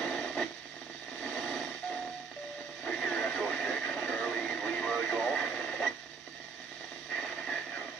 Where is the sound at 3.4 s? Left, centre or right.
Centre.